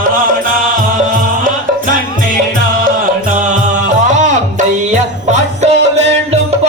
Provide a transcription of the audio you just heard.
நானா நன்னே நானா. ஆந்தைய பார்க்க வேண்டும்.